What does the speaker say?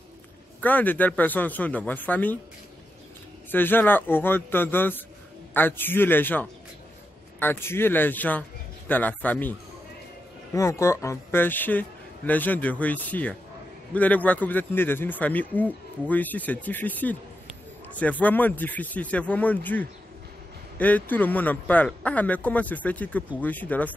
Quand de telles personnes sont dans votre famille, ces gens-là auront tendance à tuer les gens, à tuer les gens dans la famille, ou encore empêcher les gens de réussir. Vous allez voir que vous êtes né dans une famille où pour réussir c'est difficile. C'est vraiment difficile, c'est vraiment dur. Et tout le monde en parle. Ah, mais comment se fait-il que pour réussir dans leur